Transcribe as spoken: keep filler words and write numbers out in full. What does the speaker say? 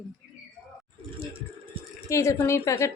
এই দেখুন, এই প্যাকেট।